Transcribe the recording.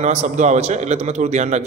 નવા શબ્દો આવે છે, એટલે તમે થોડું ધ્યાન રાખજો.